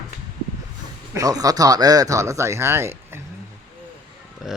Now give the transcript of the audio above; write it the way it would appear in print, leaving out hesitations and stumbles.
เขาถอดเออถอดแล้วใส่ให้